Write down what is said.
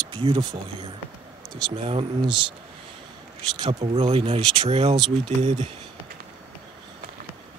Beautiful here. There's mountains. There's a couple really nice trails we did.